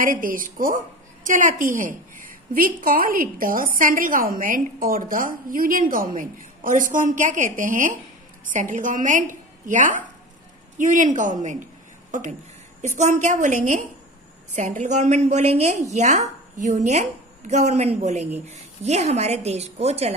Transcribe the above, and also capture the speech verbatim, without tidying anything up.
हमारे देश को चलाती है। We call it the central government और the union government. और इसको हम क्या कहते हैं? सेंट्रल गवर्नमेंट या union government. Okay, इसको हम क्या बोलेंगे? सेंट्रल गवर्नमेंट बोलेंगे या यूनियन गवर्नमेंट बोलेंगे। ये हमारे देश को चला।